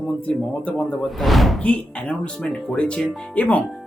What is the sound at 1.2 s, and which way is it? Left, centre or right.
Speech, centre.